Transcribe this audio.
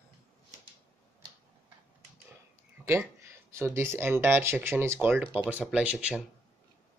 Okay, so this entire section is called power supply section.